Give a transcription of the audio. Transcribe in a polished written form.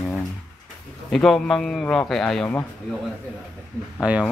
Yan. Ikaw, Mang Roque, ayaw mo? Ayoko na sir. Ayaw mo?